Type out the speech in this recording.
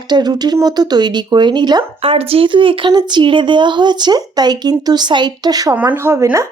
একটা রুটির মতো তৈরি করে নিলাম। আর যেহেতু এখানে চিড়ে দেওয়া হয়েছে তাই কিন্তু সাইডটা সমান হবে না।